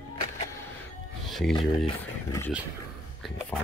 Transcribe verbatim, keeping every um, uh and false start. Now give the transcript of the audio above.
It's easier if you just can find.